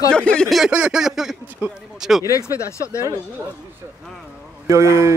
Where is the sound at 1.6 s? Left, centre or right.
Right.